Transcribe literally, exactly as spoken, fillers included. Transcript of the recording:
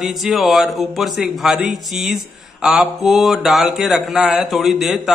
दीजिए और ऊपर से एक भारी चीज आपको डाल के रखना है थोड़ी देर।